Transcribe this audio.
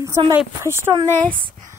Somebody pushed on this.